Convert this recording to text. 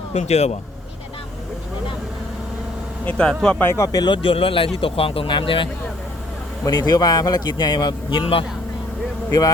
เพิ่งเจอบ่ นี่แต่ทั่วไปก็เป็นรถยนต์รถอะไรที่ตกคลองตกน้ำใช่ไหม วันนี้ถือว่าภารกิจใหญ่มายินบ่ ถือว่า